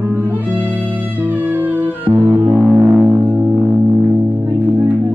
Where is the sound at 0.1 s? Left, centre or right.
Right.